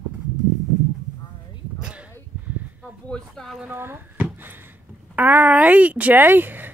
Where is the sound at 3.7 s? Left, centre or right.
Right.